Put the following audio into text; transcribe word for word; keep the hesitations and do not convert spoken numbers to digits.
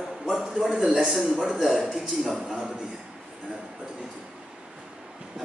What, what is the lesson, what is the teaching of Ganapati? What is the teaching?